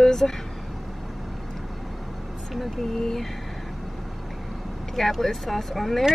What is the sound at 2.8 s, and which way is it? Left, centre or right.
Speech, centre.